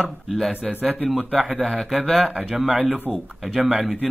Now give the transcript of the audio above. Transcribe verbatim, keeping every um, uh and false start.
للأساسات المتحدة هكذا، أجمع اللي فوق، أجمع ال مئتين.